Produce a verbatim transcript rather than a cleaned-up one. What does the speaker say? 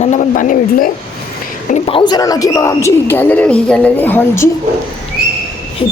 त्यांना पण पाणी भेटलं आहे. आणि पाऊस आला ना की बघा, आमची गॅलरी, ही गॅलरी हॉलची.